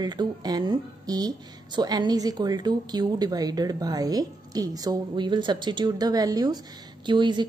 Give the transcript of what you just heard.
To N E. So N is equal to Q divided by E. So we will substitute the values. Q is